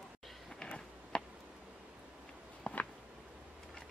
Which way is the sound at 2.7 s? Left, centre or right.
Left.